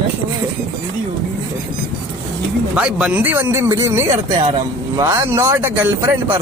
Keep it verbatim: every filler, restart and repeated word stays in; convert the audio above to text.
भाई बंदी बंदी बिलीव नहीं करते यार हम। I am not a girlfriend.